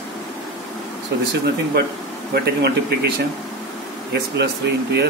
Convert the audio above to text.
So this is nothing but we are taking multiplication s plus 3 into